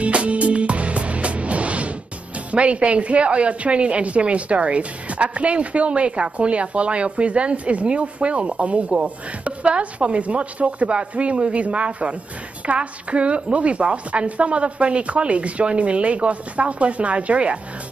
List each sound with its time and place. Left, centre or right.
0.0 s music: right
2.5 s a woman's voice: right